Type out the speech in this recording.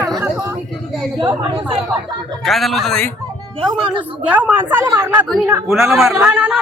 काय झालं होतं ताई? देव माणूस, देव माणसाला मारला तुम्ही ना. कोणाला मारला?